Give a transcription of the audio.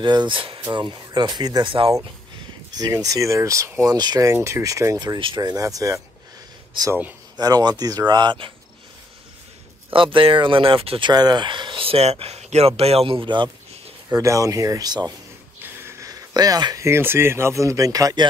It is. We're gonna feed this out. As you can see, there's one string, two string, three string. That's it. So I don't want these to rot up there and then have to try to get a bale moved up or down here. So, but yeah, you can see nothing's been cut yet.